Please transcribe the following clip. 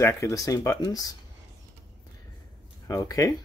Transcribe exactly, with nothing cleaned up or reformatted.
Exactly the same buttons. Okay.